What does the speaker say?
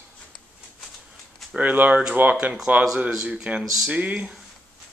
Very large walk-in closet, as you can see.